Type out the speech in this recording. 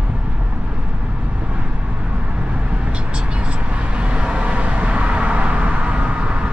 Continue for 1 mile.